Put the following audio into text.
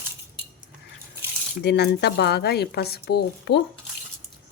దీన్నంతా బాగా ఈ పసుపు ఉప్పు.